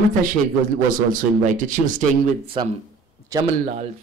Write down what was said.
Amrita Shergill was also invited. She was staying with some Chamanlal.